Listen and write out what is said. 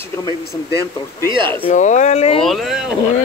She's gonna make me some damn tortillas. Órale. Órale, órale.